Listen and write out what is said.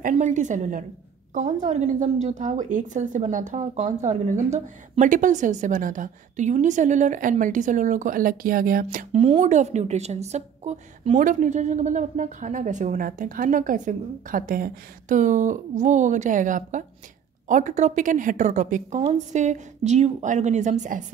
And multicellular. कौन सा organism जो था वो एक सेल से बना था और कौन सा ऑर्गेनिज्म तो मल्टीपल सेल से बना था। तो unicellular and multicellular को अलग किया गया। Mode of nutrition, सबको mode of nutrition का मतलब अपना खाना कैसे वो बनाते हैं, खाना कैसे खाते हैं, तो वो हो जाएगा आपका autotrophic and heterotrophic. कौन से जीव ऑर्गेनिजम्स ऐसे।